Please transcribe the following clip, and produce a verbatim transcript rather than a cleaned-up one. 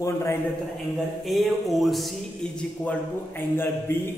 कोण राहिलं तर angle A O C is equal to angle B.